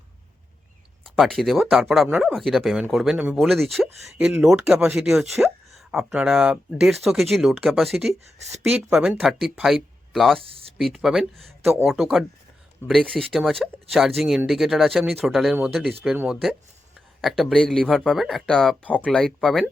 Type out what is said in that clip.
পাঠিয়ে দেবো, তারপর আপনারা বাকিটা পেমেন্ট করবেন। আমি বলে দিচ্ছি, এর লোড ক্যাপাসিটি হচ্ছে আপনারা 150 KG load capacity, speed পাবেন 35+ স্পিড পাবেন। তো auto cut brake system আছে, চার্জিং ইন্ডিকেটার আছে, আপনি থ্রোটালের মধ্যে ডিসপ্লের মধ্যে একটা ব্রেক লিভার পাবেন, একটা ফগ লাইট পাবেন।